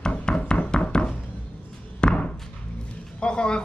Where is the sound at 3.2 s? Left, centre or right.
Left.